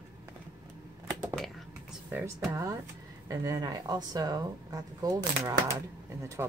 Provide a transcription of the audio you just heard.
Yeah, so there's that. And then I also got the goldenrod in the 12.